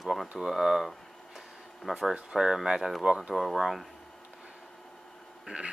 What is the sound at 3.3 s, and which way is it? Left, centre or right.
Speech, centre.